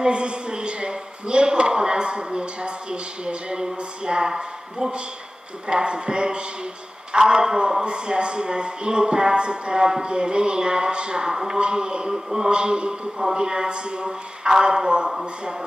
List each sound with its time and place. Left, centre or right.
0.0 s a man's voice: right
11.3 s a man's voice: centre
11.6 s a man's voice: right